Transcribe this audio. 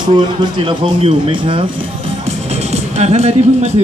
คุณจิรพงษ์อยู่ไหมครับ ท่านใดที่เพิ่งมาถึง